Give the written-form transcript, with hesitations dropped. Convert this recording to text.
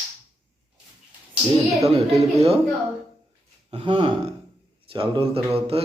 ఏ ఎంతకాలం ఎటు వెళ్ళిపోయావు? ఆహా, చాలా రోజుల తర్వాత.